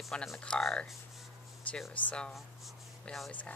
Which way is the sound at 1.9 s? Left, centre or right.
Centre.